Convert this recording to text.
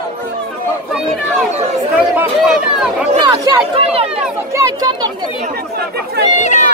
No, can't come down there. Can't come down there.